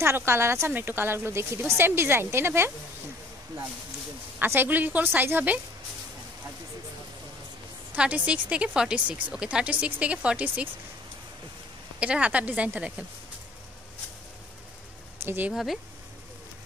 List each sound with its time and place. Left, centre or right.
0.0 s speech: right
0.7 s speech: right
4.6 s a woman's voice: right
7.9 s speech: centre
12.0 s a woman's voice: centre
15.2 s a woman's voice: right
15.5 s speech: centre